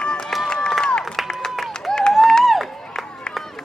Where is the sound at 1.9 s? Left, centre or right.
Centre.